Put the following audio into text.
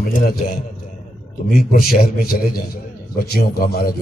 समझना चाहें तो मीरपुर शहर में चले जाएं, बच्चियों का हमारा जो।